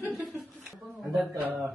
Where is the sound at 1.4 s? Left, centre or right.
Right.